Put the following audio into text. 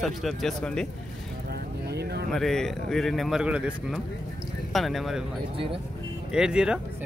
Subscribe చేసుకోండి. మరి వీరి నెంబర్ కూడా తీసుకుందాం. నెంబర్ 80.